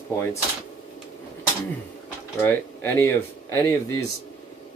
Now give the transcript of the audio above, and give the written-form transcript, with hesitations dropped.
Points, right? Any of these.